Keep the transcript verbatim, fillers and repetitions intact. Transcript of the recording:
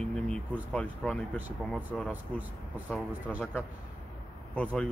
Innymi kurs kwalifikowanej pierwszej pomocy oraz kurs podstawowy strażaka pozwoliły.